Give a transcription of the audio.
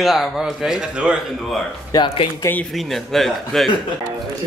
Raar, maar oké. Dat is echt heel erg in de war. Ja, ken je vrienden. Leuk, leuk.